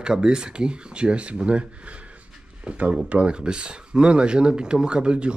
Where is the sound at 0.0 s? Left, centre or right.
Centre.